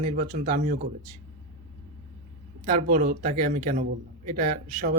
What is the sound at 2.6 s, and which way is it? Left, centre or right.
A man's voice, right.